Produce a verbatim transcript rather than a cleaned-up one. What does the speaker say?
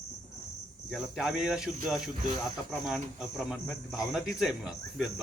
ज्याला त्यावेळेला शुद्ध अशुद्ध, आता प्रमाण अप्रमाण, म्हणजे भावना तीच आहे मुळात भेदभाव.